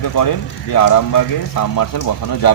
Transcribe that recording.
করেন যে আরামবাগে সাবমার্শাল বসানো যাবে।